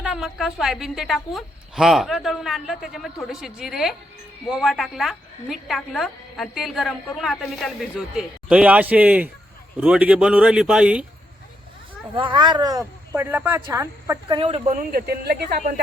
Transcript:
ना मक्का, सोयाबीन ते टाकून सगळं दळून आणलं. त्याच्यामध्ये थोडेसे जिरे, ओवा टाकला, मीठ टाकलं आणि तेल गरम करून आता मी त्याला भिजवते. तर असे रोडगे बनवू राहिली पायी. वार पडला पा छान. पटकन एवढे बनवून घेते आणि लगेच आपण.